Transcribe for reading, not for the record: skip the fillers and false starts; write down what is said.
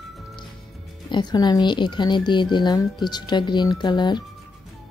এখন আমি এখানে দিয়ে দিলাম কিছুটা গ্রিন কালার।